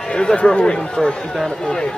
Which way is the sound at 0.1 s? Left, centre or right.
Left.